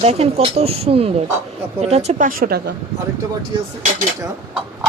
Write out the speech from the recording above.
দেখেন কত সুন্দর। এটা হচ্ছে 500 টাকা। আরেকটা বাটি আছে, এই যে এটা।